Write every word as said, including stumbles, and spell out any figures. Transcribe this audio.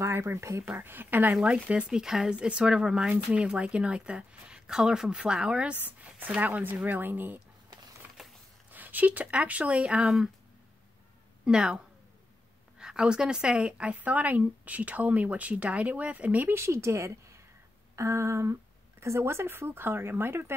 Vibrant paper. And I like this because it sort of reminds me of like, you know, like the color from flowers. So that one's really neat. She t- actually, um, no. I was gonna say, I thought I she told me what she dyed it with, and maybe she did. Um, because it wasn't food coloring. It might have been.